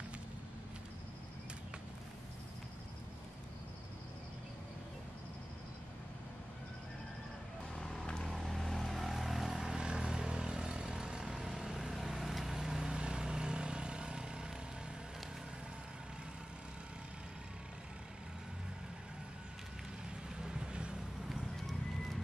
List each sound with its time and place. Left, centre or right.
8.4 s vehicle: centre
9.8 s vehicle: right
20.4 s vehicle: centre
21.3 s horse: centre